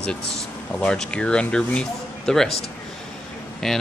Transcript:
It's a large gear underneath the rest. And